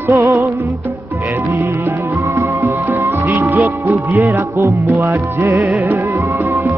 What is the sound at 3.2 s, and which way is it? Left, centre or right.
Music, right.